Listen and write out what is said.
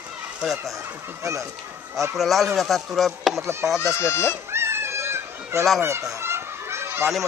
हो जाता है, है ना। और पूरा लाल हो जाता है, पूरा मतलब 5-10 मिनट में पूरा लाल हो जाता है। पानी।